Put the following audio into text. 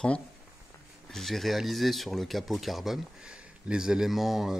J'ai réalisé sur le capot carbone les éléments